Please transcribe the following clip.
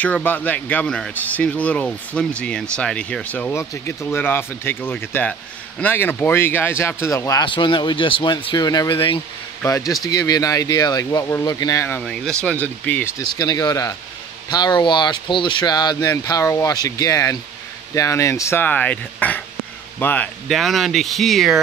Sure about that governor. It seems a little flimsy inside of here, so we'll have to get the lid off and take a look at that. I'm not going to bore you guys after the last one that we just went through and everything, but just to give you an idea like what we're looking at, I'm like, this one's a beast. It's going to go to power wash, pull the shroud, and then power wash again down inside. But down onto here.